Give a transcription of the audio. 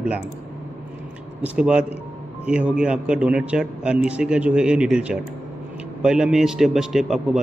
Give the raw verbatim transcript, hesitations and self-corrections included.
Blank. उसके बाद ये हो गया आपका डोनट चार्ट और नीचे का जो है ये नीडल चार्ट। पहला मैं step by step आपको।